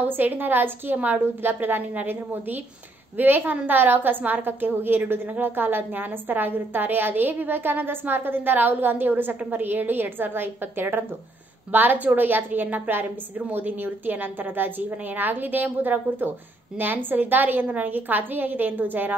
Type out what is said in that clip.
ಸೇಡಿನ ರಾಜಕೀಯ ಮಾಡುವುದಿಲ್ಲ. ಪ್ರಧಾನಿ ನರೇಂದ್ರ ಮೋದಿ ವಿವೇಕಾನಂದ ರಾಕ್ ಸ್ಮಾರಕಕ್ಕೆ ಹೋಗಿ 2 ದಿನಗಳ ಕಾಲ ಧ್ಯಾನಸ್ಥರಾಗಿರುತ್ತಾರೆ. ಅದೇ ವಿವೇಕಾನಂದ ಸ್ಮಾರಕದಿಂದ ರಾಹುಲ್ ಗಾಂಧಿ ಅವರು ಸೆಪ್ಟೆಂಬರ್ 7, 2022ರಂದು ಭಾರತ್ ಜೋಡೋ ಯಾತ್ರೆಯನ್ನ ಪ್ರಾರಂಭಿಸಿದರು. ಮೋದಿ ನಿವೃತ್ತಿಯ ನಂತರದ ಜೀವನ ಏನಾಗಲಿದೆ ಎಂಬುದರ ಕುರಿತು ಧ್ಯಾನಿಸಲಿದ್ದಾರೆ ಎಂದು ನನಗೆ ಖಾತ್ರಿಯಾಗಿದೆ ಎಂದು ಜಯರಾಮ್.